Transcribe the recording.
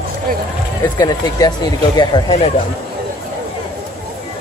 There you go. It's gonna take Destiny to go get her henna done.